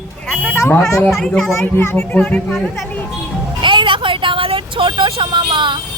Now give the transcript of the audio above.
মা তারা পুজো কমিটির পক্ষ থেকে। এই দেখো, এটা আমাদের ছোট সোমা মা।